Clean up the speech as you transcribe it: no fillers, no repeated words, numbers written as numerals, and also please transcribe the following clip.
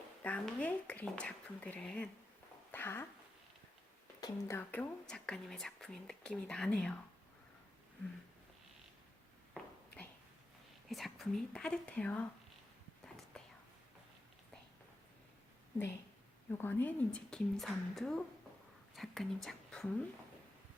나무에 그린 작품들은 다 김덕용 작가님의 작품인 느낌이 나네요. 네. 이 작품이 따뜻해요. 따뜻해요. 네. 네. 요거는 이제 김선두 작가님 작품.